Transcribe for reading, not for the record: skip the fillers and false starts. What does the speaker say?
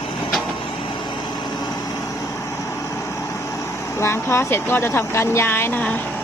วางท่อเสร็จก็จะทำการย้ายนะคะ